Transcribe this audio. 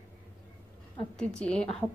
ابتدي إيه أحط.